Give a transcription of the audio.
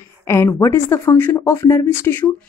And what is the function of nervous tissue?